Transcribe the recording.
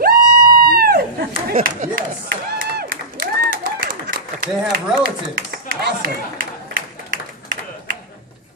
Yes. They have relatives. Awesome.